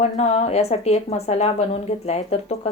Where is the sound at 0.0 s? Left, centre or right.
Left.